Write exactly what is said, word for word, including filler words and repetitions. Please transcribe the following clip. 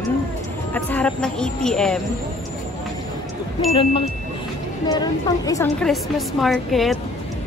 At sa harap ng A T M, meron mang, meron pang isang Christmas market.